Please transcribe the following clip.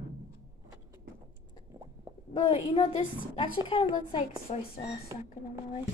But you know, this actually kind of looks like soy sauce, not gonna lie.